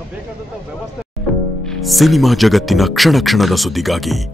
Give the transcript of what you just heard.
Cinema ಜಗತ್ತಿನ ಕ್ಷಣ ಕ್ಷಣದ ಸುದ್ದಿಗಾಗಿ.